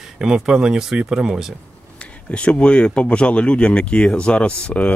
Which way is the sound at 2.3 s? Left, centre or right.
Left.